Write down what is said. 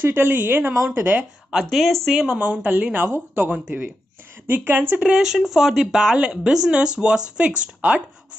ಶೀಟಲ್ಲಿ ಏನು ಅಮೌಂಟ್ ಇದೆ, ಅದೇ ಸೇಮ್ ಅಮೌಂಟಲ್ಲಿ ನಾವು ತೊಗೊತೀವಿ. The consideration for the business was fixed at.